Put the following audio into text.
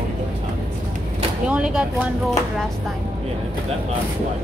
We got tons. You only got one roll last time. Yeah, but that lasts like